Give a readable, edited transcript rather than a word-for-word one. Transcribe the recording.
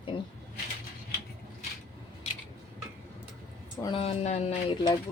ಒಣ ಅನ್ನ ಅನ್ನ ಇರ್ಲಾಗ.